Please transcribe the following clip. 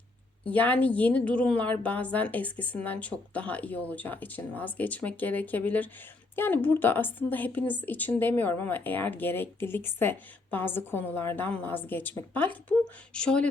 Yani yeni durumlar bazen eskisinden çok daha iyi olacağı için vazgeçmek gerekebilir. Yani burada aslında hepiniz için demiyorum ama eğer gereklilikse bazı konulardan vazgeçmek. Belki bu şöyle.